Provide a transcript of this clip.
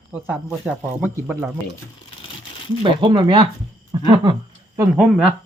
รสชาติบ่แซ่บพอมากินเบิดแล้ว ใบห่มแล้วเมีย ต้นห่มเมีย